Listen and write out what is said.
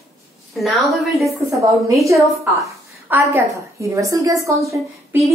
Now we will discuss about nature of R. R क्या था? Universal gas constant. PV।